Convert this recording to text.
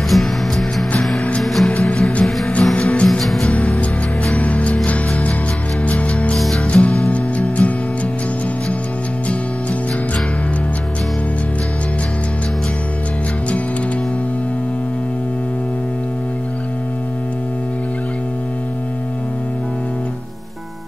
(no speech)